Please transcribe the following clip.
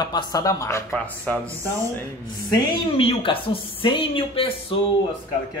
Passada a marca. Tá passado. Então, 100 mil, cara. São 100 mil pessoas, cara, que